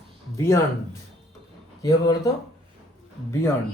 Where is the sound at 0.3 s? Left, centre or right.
Centre.